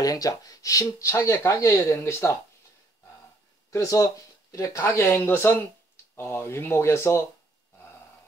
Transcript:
행자, 힘차게 가게 해야 되는 것이다. 그래서 이렇게 가게 한 것은 윗목에서.